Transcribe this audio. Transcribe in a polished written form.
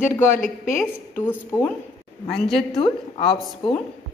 Ginger garlic paste 2 spoon, மஞ்சத்தூள் 1/2 spoon.